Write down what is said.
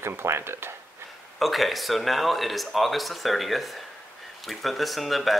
Can plant it. Okay, so now it is August the 30th. We put this in the bag.